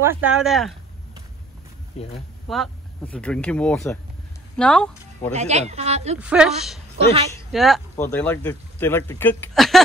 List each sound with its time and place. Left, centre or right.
0.0 s speech: centre
2.0 s speech: left
2.4 s speech: centre
5.3 s speech: right
6.1 s speech: centre